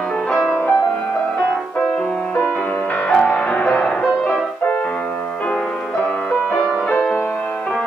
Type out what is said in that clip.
(no speech)